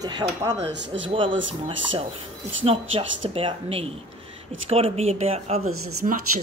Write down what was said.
To help others as well as myself. It's not just about me. It's got to be about others as much as